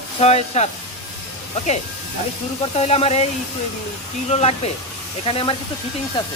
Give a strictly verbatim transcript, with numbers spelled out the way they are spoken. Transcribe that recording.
ছয় সাত। ওকে, আমি শুরু করতে হলে আমার এই কিলো লাগবে। এখানে আমার কিছু ফিটিংস আছে।